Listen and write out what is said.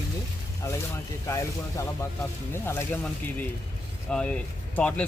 అలాగే మనకి కాయలు కూడా చాలా బాగా కాస్తుంది. అలాగే మనకి ఇది తోటలో.